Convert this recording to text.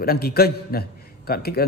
Đăng ký kênh này, các bạn kích.